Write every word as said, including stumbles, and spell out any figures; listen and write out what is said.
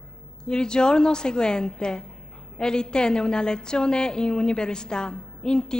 Il giorno seguente, egli tenne una lezione in università.